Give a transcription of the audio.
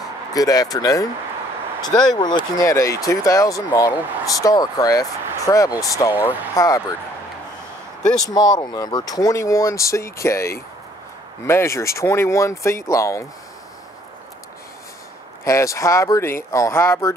Good afternoon. Today we're looking at a 2000 model Starcraft Travelstar Hybrid. This model number 21CK measures 21 feet long, has hybrid